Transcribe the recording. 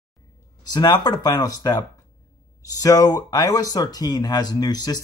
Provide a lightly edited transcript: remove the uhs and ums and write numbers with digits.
So now for the final step. So iOS 13 has a new system.